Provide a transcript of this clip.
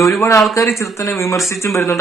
ഒരുപാട് ആൾക്കാർ ചിത്രത്തിനെ വിമർശിച്ചും വരുന്നുണ്ട്.